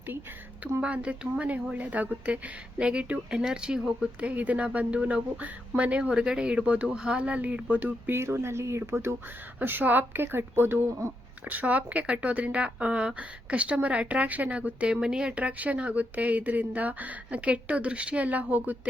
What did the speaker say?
ತುಂಬ ಅಂದರೆ ತುಂಬಾ ಒಳ್ಳೆಯದಾಗುತ್ತೆ, ನೆಗೆಟಿವ್ ಎನರ್ಜಿ ಹೋಗುತ್ತೆ. ಇದನ್ನು ಬಂದು ನಾವು ಮನೆ ಹೊರಗಡೆ ಇಡ್ಬೋದು, ಹಾಲಲ್ಲಿ ಇಡ್ಬೋದು, ಬೀರುನಲ್ಲಿ ಇಡ್ಬೋದು, ಶಾಪ್ಗೆ ಕಟ್ಬೋದು. ಶಾಪ್ಗೆ ಕಟ್ಟೋದ್ರಿಂದ ಕಸ್ಟಮರ್ ಅಟ್ರಾಕ್ಷನ್ ಆಗುತ್ತೆ, ಮನಿ ಅಟ್ರಾಕ್ಷನ್ ಆಗುತ್ತೆ. ಇದರಿಂದ ಕೆಟ್ಟ ದೃಷ್ಟಿಯೆಲ್ಲ ಹೋಗುತ್ತೆ.